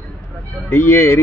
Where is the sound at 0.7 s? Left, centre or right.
Left.